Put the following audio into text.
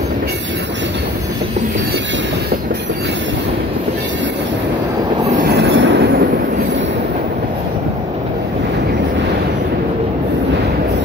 (no speech)